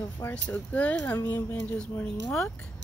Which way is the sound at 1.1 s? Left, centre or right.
Left.